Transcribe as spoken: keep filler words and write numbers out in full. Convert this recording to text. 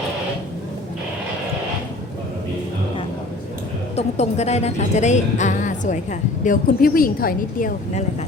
บารมีธรรม ค่ะ ตรงๆก็ได้นะคะ จะได้อ่าสวยค่ะ เดี๋ยวคุณพี่ผู้หญิงถอยนิดเดียวนั่นแหละค่ะ